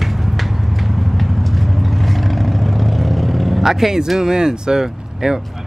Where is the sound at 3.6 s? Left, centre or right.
Centre.